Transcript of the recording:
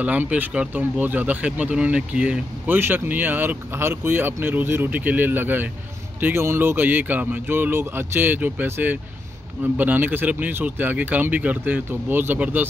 सलाम पेश करता हूँ, बहुत ज़्यादा खिदमत उन्होंने की है, कोई शक नहीं है। हर कोई अपने रोज़ी रोटी के लिए लगा है, ठीक है। उन लोगों का ये काम है। जो लोग अच्छे हैं, जो पैसे बनाने का सिर्फ नहीं सोचते, आगे काम भी करते हैं, तो बहुत ज़बरदस्त।